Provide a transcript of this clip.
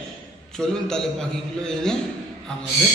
চলুন তাহলে পাখিগুলো এনে আপনাদের।